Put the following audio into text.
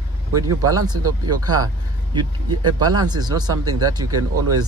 When you balance your car, a balance is not something that you can always.